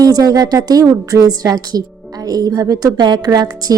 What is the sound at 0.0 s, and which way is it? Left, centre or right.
A woman's voice, right.